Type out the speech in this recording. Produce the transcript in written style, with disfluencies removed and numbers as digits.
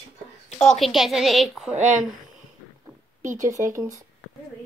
Okay guys, I need to be 2 seconds.